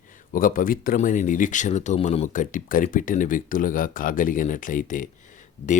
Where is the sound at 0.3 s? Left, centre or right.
Left.